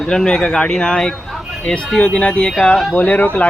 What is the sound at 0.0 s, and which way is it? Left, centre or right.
Speech, centre.